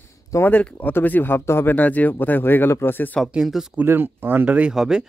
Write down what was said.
তোমাদের অত বেশি ভাবতে হবে না যে কোথায় হয়ে গেল প্রসেস, সব কিন্তু স্কুলের আন্ডারেই হবে।